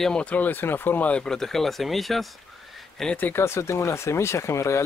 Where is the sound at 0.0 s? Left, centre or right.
Centre.